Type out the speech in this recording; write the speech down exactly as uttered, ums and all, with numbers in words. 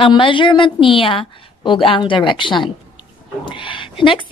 Ang measurement niya ug ang direction. Next.